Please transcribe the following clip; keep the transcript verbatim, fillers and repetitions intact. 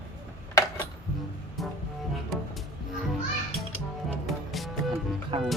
หั่นเป็นข้าง